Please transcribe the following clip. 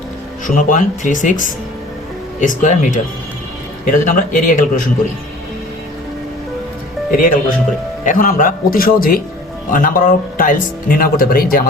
0.36 square metre. এটা যদি আমরা এরিয়া ক্যালকুলেশন করি, এখন আমরা অতি সহজেই number of tiles নির্ণয় করতে পারি যে।